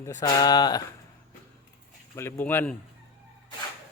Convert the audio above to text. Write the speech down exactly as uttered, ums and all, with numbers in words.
Dito sa Malibungan.